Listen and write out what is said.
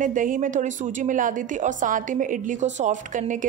दही में थोड़ी सूजी मिला दी थी और साथ ही में इडली को सॉफ्ट करने के